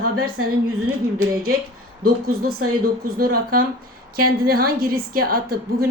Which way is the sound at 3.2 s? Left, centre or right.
Right.